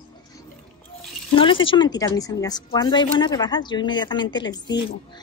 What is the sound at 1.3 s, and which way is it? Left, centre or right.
Speech, centre.